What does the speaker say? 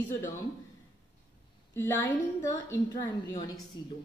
Mesoderm lining the intraembryonic coelom.